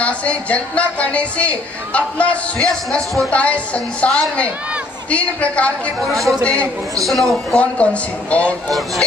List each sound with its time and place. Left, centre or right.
0.0 s speech: left
2.6 s speech: centre
3.3 s speech: left
5.1 s speech: left
5.9 s speech: centre
7.5 s speech: left